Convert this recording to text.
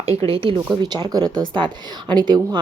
इकडे ती लोक विचार करत असतात आणि तेव्हा.